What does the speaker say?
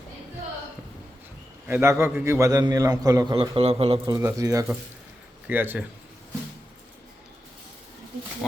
এই দেখো কি কি বাজার নিলাম, খোলো খোলো খোলো খোলো খোলো, তাড়াতাড়ি দেখো কি আছে।